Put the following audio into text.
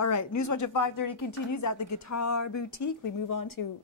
All right, Newswatch at 5:30 continues at the Guitar Boutique. We move on to